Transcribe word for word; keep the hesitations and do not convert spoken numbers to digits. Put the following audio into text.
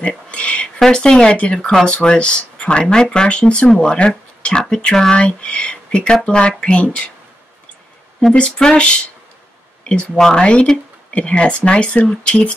It. First thing I did, of course, was prime my brush in some water, tap it dry, pick up black paint. Now this brush is wide. It has nice little teeth.